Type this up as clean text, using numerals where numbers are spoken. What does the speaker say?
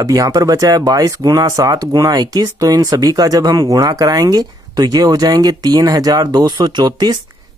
अब यहाँ पर बचा है 22 गुणा 7 गुणा 21, तो इन सभी का जब हम गुणा कराएंगे तो ये हो जाएंगे 3234।